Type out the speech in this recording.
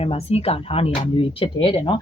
မှာစည်းကာထားနေတာမျိုးတွေဖြစ်တယ်တဲ့နော်။